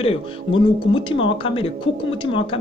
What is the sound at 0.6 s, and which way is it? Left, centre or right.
Speech, left.